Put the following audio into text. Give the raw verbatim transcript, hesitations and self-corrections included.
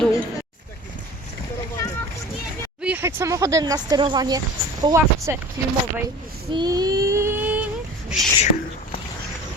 Dół. Wyjechać samochodem na sterowanie po ławce filmowej. I...